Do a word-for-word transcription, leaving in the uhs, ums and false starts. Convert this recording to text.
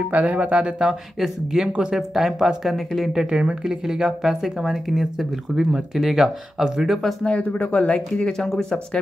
पहले ही बता देता हूँ, इस गेम को सिर्फ टाइम पास करने के लिए, इंटरटेनमेंट के लिए खेलेगा, पैसे कमाने की नीयत से बिल्कुल भी मत खेलेगा। अब वीडियो पसंद आए तो वीडियो को लाइक कीजिएगा, चैनल को भी सब्सक्राइब।